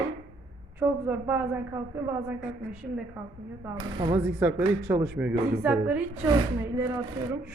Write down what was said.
Çok zor. Bazen kalkıyor, bazen kalkmıyor. Şimdi kalkmıyor. Daha doğrusu. Ama zikzakları hiç çalışmıyor gördüğüm kadarıyla. Zikzakları hiç çalışmıyor. İleri atıyorum.